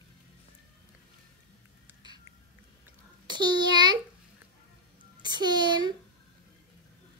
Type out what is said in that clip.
Can Tim.